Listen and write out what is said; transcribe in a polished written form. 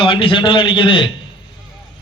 வண்டி சென்டர்ல நிக்குது.